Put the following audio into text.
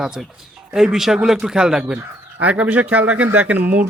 আছে। এই বিষয়গুলো একটু খেয়াল রাখবেন। আরেকটা বিষয় খেয়াল রাখেন, দেখেন।